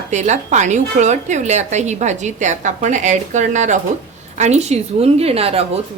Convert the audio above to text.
तेलात पाणी उकळत ठेवले. आता ही भाजी त्यात आपण ॲड करणार आहोत आणि शिजवून घेणार आहोत.